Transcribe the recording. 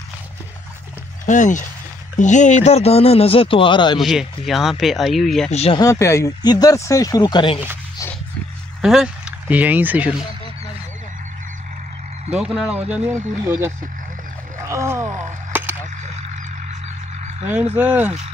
ये इधर दाना नजर तो आ रहा है मुझे, ये यहाँ पे आई हुई है, यहाँ पे आई हुई। इधर से शुरू करेंगे, हैं? यहीं से शुरू। दो कनाल हो जानी है, पूरी हो जाती। फ्रेंड्स।